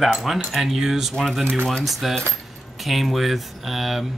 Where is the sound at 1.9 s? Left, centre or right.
Centre.